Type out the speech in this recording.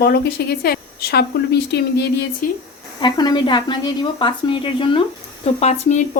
বলক এসে গেছে, সবগুলো মিষ্টি আমি দিয়ে দিয়েছি। এখন আমি ঢাকনা দিয়ে দিব 5 মিনিটের জন্য। তো 5 মিনিট।